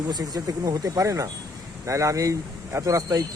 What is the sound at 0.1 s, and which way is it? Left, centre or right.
Speech, right.